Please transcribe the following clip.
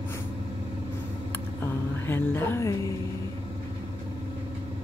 Oh, hello.